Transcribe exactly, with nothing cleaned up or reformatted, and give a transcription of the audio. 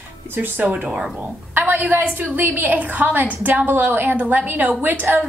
These are so adorable. I want you guys to leave me a comment down below and let me know which of